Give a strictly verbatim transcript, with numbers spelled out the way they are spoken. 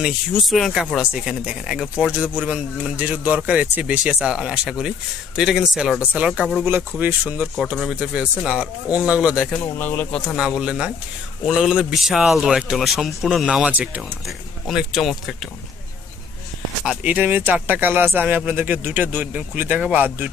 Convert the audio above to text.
মানে হিউজ পরিমাণ কাপড় আছে এখানে দেখেন, একদম পর্যাপ্ত পরিমাণ, মানে যেটুকু দরকার এর চেয়ে বেশি আছে আমি আশা করি। তো এটা কিন্তু সেলোয়ারটা, সেলোয়ার কাপড়গুলো খুবই সুন্দর কটনের ভিতরে পেয়েছেন। আর ওড়নাগুলো দেখেন, ওড়নাগুলোর কথা না বললে নাই, ওড়নাগুলো বিশাল বড় একটা ওড়না, সম্পূর্ণ নামাজ একটা ওড়না দেখেন, অনেক চমৎকার একটা ওড়না। আর এটার মধ্যে চারটা কালার আছে, আমি আপনাদেরকে দুইটা খুলে দেখাবো আর দুইটা।